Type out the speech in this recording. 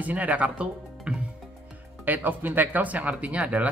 Di sini ada kartu Eight of Pentacles yang artinya adalah